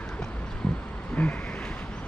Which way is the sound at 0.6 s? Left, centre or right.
Centre.